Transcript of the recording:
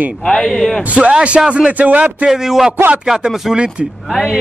Su'aashaasna jawaabteedii waa ku adkaata mas'uuliyiintii.